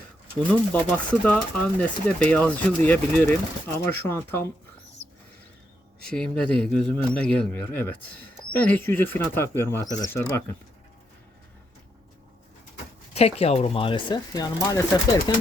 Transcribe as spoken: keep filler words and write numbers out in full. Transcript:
Bunun babası da annesi de beyazcıl diyebilirim. Ama şu an tam şeyimde değil, gözümün önüne gelmiyor. Evet. Ben hiç yüzük falan takmıyorum arkadaşlar. Bakın. Tek yavru maalesef. Yani maalesef derken.